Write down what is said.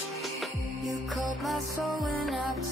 You caught my soul when I was.